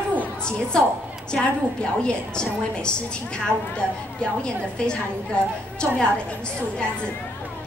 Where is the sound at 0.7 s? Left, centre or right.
Centre.